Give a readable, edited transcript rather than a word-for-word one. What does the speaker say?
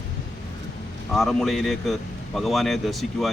ആറന്മുളയിലേക്ക് ഭഗവാനെ ദർശിക്കുവാൻ.